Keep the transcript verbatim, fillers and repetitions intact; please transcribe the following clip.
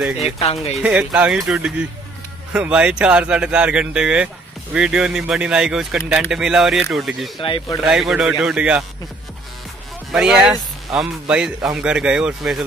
एक टांग गई, एक टांग ही टूट गई भाई। चार साढ़े चार घंटे गए, वीडियो नहीं बनी, ना ही कुछ कंटेंट मिला और ये टूट गई, ट्राइपॉड ट्राइपॉड टूट गया। पर ये हम भाई हम घर गए और स्पेशल।